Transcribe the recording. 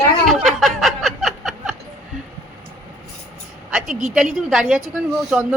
আচ্ছা গীতালি, তুমি দাঁড়িয়ে আছো কেন গো? চন্দন।